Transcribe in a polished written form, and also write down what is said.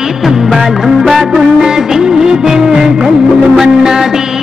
లంబా లంబాగున్నది Dil జల్లుమన్నది.